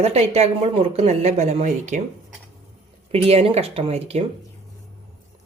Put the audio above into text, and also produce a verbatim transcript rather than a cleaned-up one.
അത് ടൈറ്റാകുമ്പോൾ മുറുക്ക് നല്ല ബലമായിരിക്കും, പിഴിയാനും കഷ്ടമായിരിക്കും.